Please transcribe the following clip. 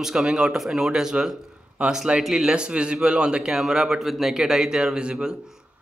Coming out of anode as well, slightly less visible on the camera, but with naked eye they are visible.